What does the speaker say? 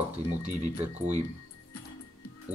I motivi per cui.